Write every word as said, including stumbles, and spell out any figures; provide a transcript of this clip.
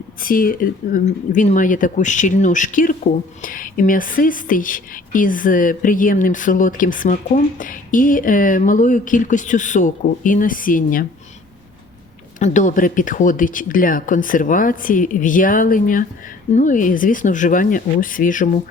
Ці, він має таку щільну шкірку, м'ясистий, із приємним солодким смаком і малою кількістю соку і насіння. Добре підходить для консервації, в'ялення, ну і, звісно, вживання у свіжому.